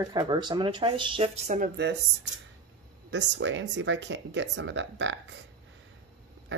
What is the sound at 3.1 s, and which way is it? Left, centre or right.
Speech, right.